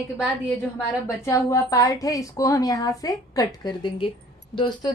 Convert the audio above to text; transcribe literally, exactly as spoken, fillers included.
के बाद ये जो हमारा बचा हुआ पार्ट है इसको हम यहाँ से कट कर देंगे। दोस्तों।